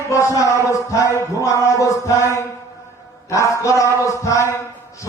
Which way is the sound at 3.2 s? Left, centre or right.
Left.